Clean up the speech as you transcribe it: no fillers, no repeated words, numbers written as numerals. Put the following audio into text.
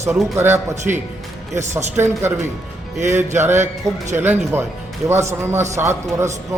શરૂ કર્યા પછી એ સસ્ટેન કરવી એ જ્યારે ખૂબ ચેલેન્જ હોય, એવા સમયમાં 7 વર્ષનો.